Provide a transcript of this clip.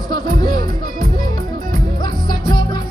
Estados Unidos.